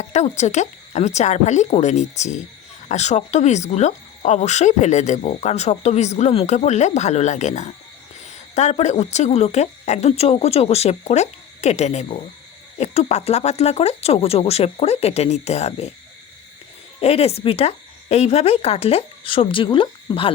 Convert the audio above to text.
একটা উচ্ছেকে আমি চার ফালি করে নিচ্ছি। আর শক্ত বীজগুলো অবশ্যই ফেলে দেব, কারণ শক্ত বীজগুলো মুখে পড়লে ভালো লাগে না। তারপরে উচ্ছেগুলোকে একদম চৌকো চৌকো শেপ করে কেটে নেব। একটু পাতলা পাতলা করে চৌকো চৌকো শেপ করে কেটে নিতে হবে। এই রেসিপিটা এইভাবেই কাটলে সবজিগুলো ভালো।